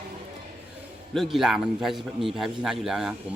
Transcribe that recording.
เรื่องกีฬามันมีแพ้ชนะอยู่แล้วนะผม